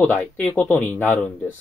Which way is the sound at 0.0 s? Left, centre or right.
Left.